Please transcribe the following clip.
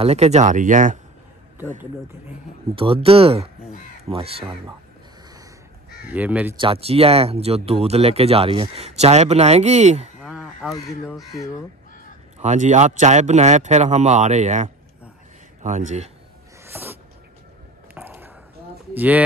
लेके जा रही है दूध। माशाल्लाह, ये मेरी चाची है जो दूध लेके जा रही है। चाय बनाएगी? हाँ, आओ जी लो पियो। हाँ जी, आप चाय बनाए फिर हम आ रहे हैं। हाँ जी, ये।